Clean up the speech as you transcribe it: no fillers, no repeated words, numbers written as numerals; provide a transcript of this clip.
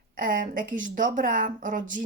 Jakieś dobra rodziny.